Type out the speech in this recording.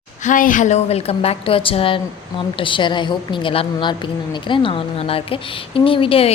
Hi, hello, welcome back to our channel Mom Treasure. I hope நீங்கள் எல்லோரும் நல்லா இருப்பீங்கன்னு நினைக்கிறேன். நானும் நல்லா இருக்கேன். இன்னைய வீடியோ.